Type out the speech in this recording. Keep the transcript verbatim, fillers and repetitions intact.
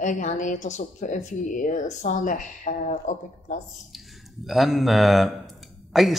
يعني تصب في صالح أوبك بلس؟ الآن أي.